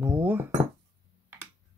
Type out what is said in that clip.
No.